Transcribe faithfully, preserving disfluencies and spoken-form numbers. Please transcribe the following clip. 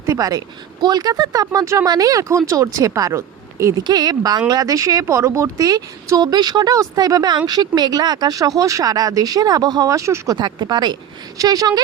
পারে। কলকাতার তাপমাত্রা মানে এখন চড়ছে পারদ। এদিকে বাংলাদেশে পরবর্তী চব্বিশ ঘন্টা অস্থায়ীভাবে আংশিক মেঘলা আকাশ সহ সারা দেশের আবহাওয়া শুষ্ক থাকতে পারে। সেই সঙ্গে।